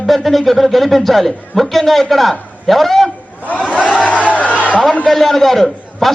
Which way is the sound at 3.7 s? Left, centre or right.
Left.